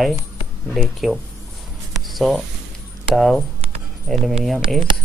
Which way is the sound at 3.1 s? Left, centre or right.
Centre.